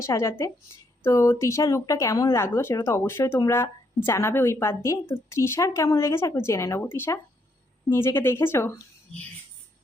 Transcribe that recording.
সাজাতে। তো তৃষার লুকটা কেমন লাগলো সেটা তো অবশ্যই তোমরা জানাবে ওই পাত দিয়ে। তো তৃষার কেমন লেগেছে একটু জেনে নেবো। তৃষা, নিজেকে দেখেছো?